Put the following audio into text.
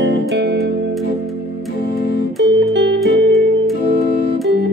(no speech)